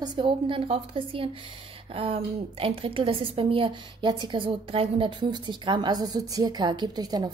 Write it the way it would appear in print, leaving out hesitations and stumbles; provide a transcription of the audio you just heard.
Was wir oben dann drauf dressieren. Ein Drittel, das ist bei mir ja circa so 350 Gramm, also so circa. Gebt euch dann auf.